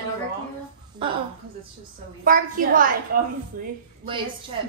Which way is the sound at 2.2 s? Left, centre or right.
Right.